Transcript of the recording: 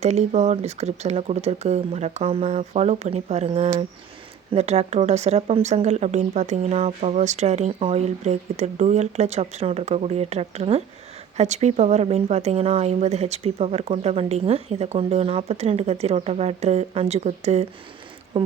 தெளிவாக டிஸ்கிரிப்ஷனில் கொடுத்துருக்கு. மறக்காமல் ஃபாலோ பண்ணி பாருங்கள். இந்த டிராக்டரோட சிறப்பம்சங்கள் அப்படின்னு பார்த்தீங்கன்னா power steering, oil brake with dual clutch ஆப்ஷனோட இருக்கக்கூடிய டிராக்டருங்க. ஹெச்பி பவர் அப்படின்னு பார்த்தீங்கன்னா 50 ஹெச்பி பவர் கொண்ட வண்டிங்க. இதை கொண்டு 42 கத்தி ரோட்டோவேட்ரு, 5 கொத்து.